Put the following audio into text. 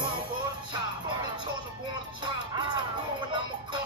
Go to chop. Fuck that charge, I'm going to trial. Bitch, I'm going, I'm a car.